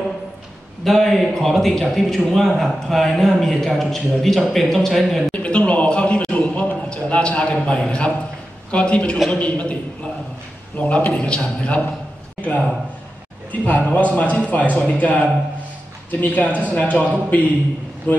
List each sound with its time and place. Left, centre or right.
0.8 s a man's voice: centre
5.3 s a man's voice: centre
10.8 s a man's voice: left
18.1 s a man's voice: left